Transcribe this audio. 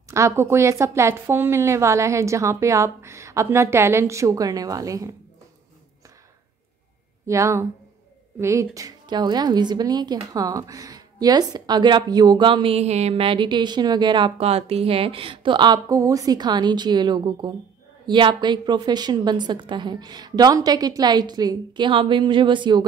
आपको कोई ऐसा प्लेटफॉर्म मिलने वाला है जहाँ पे आप अपना टैलेंट शो करने वाले हैं। या वेट, क्या हो गया, विजिबल नहीं है क्या? हाँ, यस, अगर आप योगा में हैं, मेडिटेशन वगैरह आपको आती है तो आपको वो सिखानी चाहिए लोगों को। ये आपका एक प्रोफेशन बन सकता है। Don't take it lightly कि हाँ भाई मुझे बस योगा।